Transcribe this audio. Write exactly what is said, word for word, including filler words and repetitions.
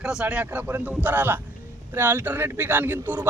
अकरा साडे अकरापर्यंत उतार आला तर अल्टरनेट पीक आणखीन तूर.